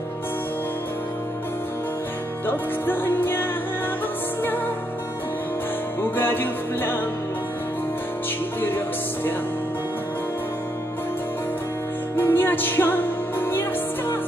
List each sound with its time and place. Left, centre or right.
2.4 s music: left
6.1 s music: left
8.5 s music: left
12.2 s music: left